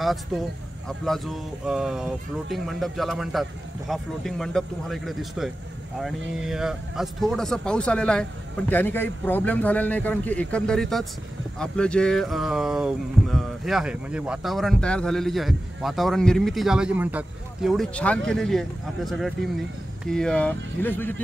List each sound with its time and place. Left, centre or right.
0.0 s speech: centre